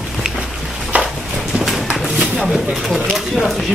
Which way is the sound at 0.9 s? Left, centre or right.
Right.